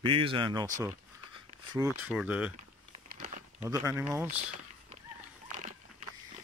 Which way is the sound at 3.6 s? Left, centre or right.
Centre.